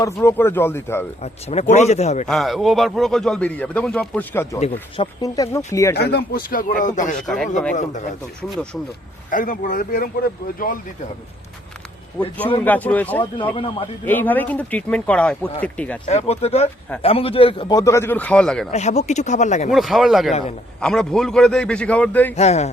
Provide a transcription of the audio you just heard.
Overflow করে জল দিতে হবে। আচ্ছা, মানে করেই যেতে হবে। হ্যাঁ, ওভারফ্লো করে জল বেরিয়ে যাবে। দেখুন সব পরিষ্কার জল। দেখুন সব কিন্তু একদম ক্লিয়ার জল, একদম পরিষ্কার করে দেখা যাচ্ছে, একদম পরিষ্কার, একদম একদম একদম সুন্দর সুন্দর, একদম পরিষ্কার। এরকম করে জল দিতে হবে। প্রচুর গাছ রয়েছে। খাবার দিলে হবে না, মাটি দিলে এইভাবে কিন্তু ট্রিটমেন্ট করা হয় প্রত্যেকটি গাছ। হ্যাঁ, প্রত্যেকটা। এমন কিছু বদ্ধ গাছে কোনো খাবার লাগে না। হ্যাঁ, কিছু খাবার লাগে না, কোনো খাবার লাগে না। আমরা ভুল করে দেই, বেশি খাবার দেই। হ্যাঁ।